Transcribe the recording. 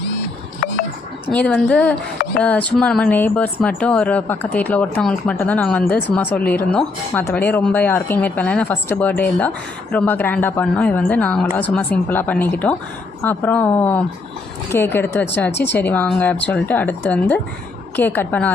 இது வந்து சும்மா நம்ம நெய்பர்ஸ் மட்டும், ஒரு பக்கத்து வீட்டில் ஒருத்தவங்களுக்கு மட்டும்தான் நாங்கள் வந்து சும்மா சொல்லியிருந்தோம். மற்றபடி ரொம்ப யாருக்கும் இன்வைட் பண்ணல. ஏன்னா ஃபஸ்ட்டு பர்த்டே தான் ரொம்ப கிராண்டாக பண்ணோம். இது வந்து நாங்களாக சும்மா சிம்பிளாக பண்ணிக்கிட்டோம். அப்புறம் கேக் எடுத்து வச்சாச்சு. சரி வாங்க அப்படின்னு சொல்லிட்டு அடுத்து வந்து கேக் கட் பண்ண.